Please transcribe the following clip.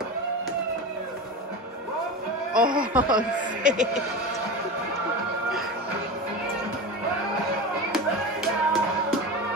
Oh, saved.